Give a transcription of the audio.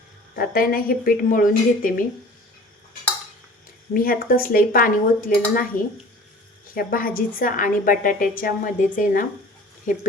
तर आता आहे ना हे पीठ मळून घेते मी. मी ह्यात कसलंही पाणी ओतलेलं नाही. ह्या भाजीचं आणि बटाट्याच्या मध्येच आहे ना हे.